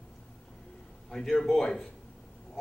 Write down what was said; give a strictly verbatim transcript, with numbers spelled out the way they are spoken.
My dear boys,